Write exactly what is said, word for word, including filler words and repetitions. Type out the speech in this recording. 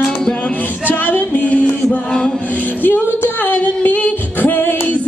Round, driving me wild. You driving me crazy.